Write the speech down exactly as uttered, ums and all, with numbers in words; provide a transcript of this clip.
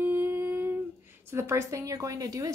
So the first thing you're going to do is